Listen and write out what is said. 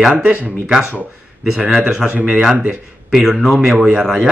Antes, en mi caso, desayunaré 3 horas y media antes, pero no me voy a rayar.